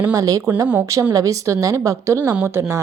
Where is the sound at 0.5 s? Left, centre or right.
Right.